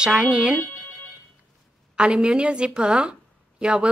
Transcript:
Shining aluminum zipper. You are